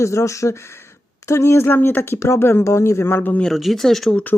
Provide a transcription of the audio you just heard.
Jest droższy. To nie jest dla mnie taki problem, bo nie wiem, albo mnie rodzice jeszcze uczyły.